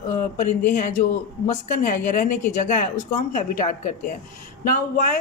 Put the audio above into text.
परिंदे हैं, जो मस्कन है या रहने की जगह है, उसको हम हैबिटाट करते हैं। Now why